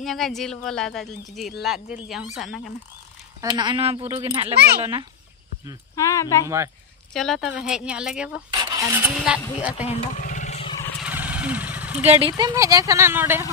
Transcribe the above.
ᱧᱚᱜᱟ ᱡᱤᱞ ᱵᱚ ᱞᱟᱫᱟ, ᱞᱟᱫ ᱡᱤᱞ ᱡᱚᱢ ᱥᱟᱱᱟ ᱠᱟᱱᱟ᱾ ᱟᱫᱚ ᱱᱚᱜᱼᱚᱭ ᱱᱚᱣᱟ ᱵᱩᱨᱩ ᱜᱮ ᱱᱟᱦᱟᱜ ᱞᱮ ᱵᱚᱞᱚᱱᱟ᱾ ᱦᱮᱸ, ᱵᱟᱭ᱾ ᱵᱟᱭ᱾ ᱪᱚᱞᱚ ᱛᱚᱵᱮ ᱦᱮᱡ ᱧᱚᱜ ᱞᱮᱜᱮ ᱵᱚ᱾ ᱟᱨ ᱡᱤᱞ ᱞᱟᱫ ᱦᱩᱭᱩᱜᱼᱟ ᱛᱮᱦᱮᱧ ᱫᱚ᱾ ᱜᱟᱹᱰᱤ ᱛᱮᱢ ᱦᱮᱡ ᱟᱠᱟᱱᱟ ᱱᱚᱰᱮ ᱦᱚᱸ᱾